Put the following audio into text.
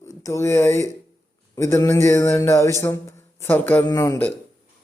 തുകയായി വിതരണം ചെയ്യുന്നതിന്റെ ആവശ്യം സർക്കാരിനുണ്ട്.